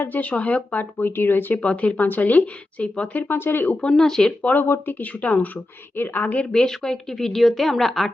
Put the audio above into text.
যে সহায়ক পাঠ বইটি রয়েছে পথের পাঁচালী, সেই পথের পাঁচালী উপন্যাসের পরবর্তী কিছুটা অংশ। এর আগের বেশ কয়েকটি ভিডিওতে আমরা